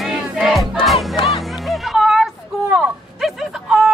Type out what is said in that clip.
This is our school. This is our